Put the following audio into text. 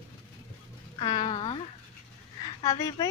Ah. Happy birthday.